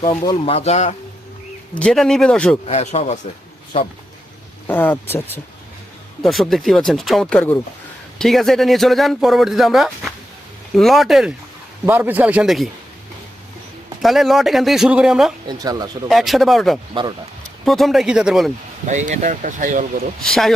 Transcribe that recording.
কম্বল, মাজা। যেটা নিবে দর্শক। হ্যাঁ, সব আছে, সব। আচ্ছা আচ্ছা, দর্শক দেখতেই পাচ্ছেন চমৎকার গরু। ঠিক আছে, এটা নিয়ে চলে যান। পরবর্তীতে আমরা লটের 12 পিস কালেকশন দেখি। তাহলে লট এখান থেকে শুরু করি আমরা। ইনশাল্লাহ, শুরু করেন। একসাথে 12টা। 12টা। প্রথমটা কি জাতের বলেন? ভাই, এটা একটা সাইওয়াল গরু। শাহিওয়াল।